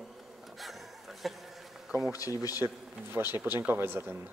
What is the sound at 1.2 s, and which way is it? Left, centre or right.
Speech, centre.